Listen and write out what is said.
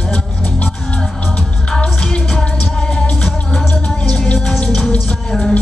I was getting kinda tired, having fun lots of nights, realizing to inspire.